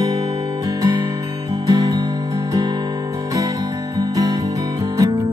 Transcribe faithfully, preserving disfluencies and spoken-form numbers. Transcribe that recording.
(no speech)